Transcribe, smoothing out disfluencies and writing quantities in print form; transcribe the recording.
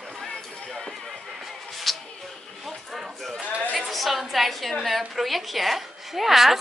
Dit is al een tijdje een projectje, hè? Ja. Dus nog